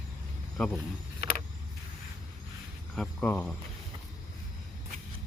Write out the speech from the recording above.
ครับผม ครับก็